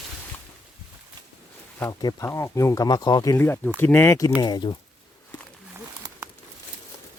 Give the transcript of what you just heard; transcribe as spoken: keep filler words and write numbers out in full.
เผาเก็บเผาออกยุงก็มาขอกินเลือดอยู่กินแน่กินแน่อยู่